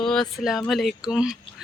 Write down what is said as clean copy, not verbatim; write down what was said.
അസ്സലാമു അലൈക്കും.